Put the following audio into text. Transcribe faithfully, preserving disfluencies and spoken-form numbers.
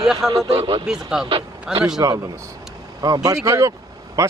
Yakaladı, biz kaldık. Siz Anlaşıldı mı? Kaldınız. Tamam, başka gel. Yok.